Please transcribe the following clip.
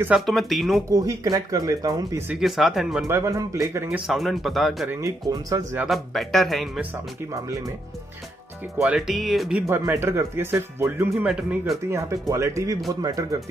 के साथ। तो मैं तीनों को ही कनेक्ट कर लेता हूँ पीसी के साथ and one by one हम प्ले करेंगे साउंड एंड पता करेंगे कौन सा ज्यादा बेटर है इनमें साउंड के मामले में। ठीक है, क्वालिटी भी मैटर करती है, सिर्फ वॉल्यूम ही मैटर नहीं करती, यहाँ पे क्वालिटी भी बहुत मैटर करती।